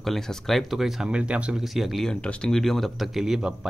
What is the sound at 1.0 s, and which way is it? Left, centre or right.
Speech, right.